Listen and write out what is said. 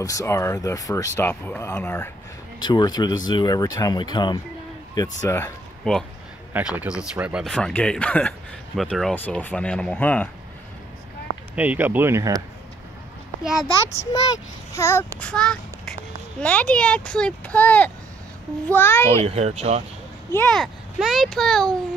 Are the first stop on our tour through the zoo every time we come. It's, well, actually, because it's right by the front gate, but they're also a fun animal, huh? Hey, you got blue in your hair. Yeah, that's my hair clock. Maddie actually put white. Oh, your hair chalk? Yeah, Maddie put